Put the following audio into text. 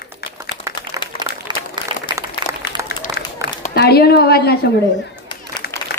તાળીઓનો અવાજ ના સંભળાયો.